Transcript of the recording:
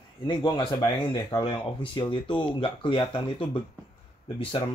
Ini gue nggak usah bayangin deh kalau yang official itu nggak kelihatan itu lebih serem.